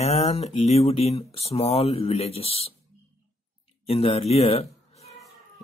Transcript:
Man lived in small villages. In the earlier,